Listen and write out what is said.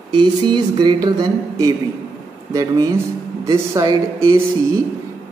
AC is greater than AB. That means this side AC